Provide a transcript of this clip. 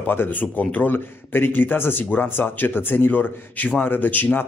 De sub control, periclitează siguranța cetățenilor și va înrădăcina.